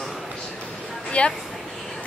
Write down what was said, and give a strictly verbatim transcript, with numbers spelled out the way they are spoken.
Yep.